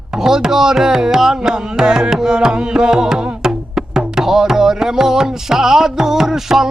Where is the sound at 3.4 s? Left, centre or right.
Centre.